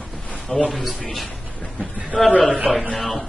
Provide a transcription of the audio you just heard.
I won't do the speech. But I'd rather fight now.